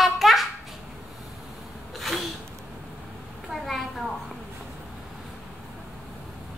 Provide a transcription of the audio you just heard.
Potato.